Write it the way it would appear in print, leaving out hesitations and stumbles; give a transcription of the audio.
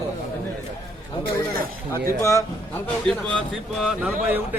దీప దీప దీప 41.